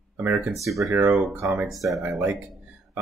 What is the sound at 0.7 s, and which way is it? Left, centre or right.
Speech, centre.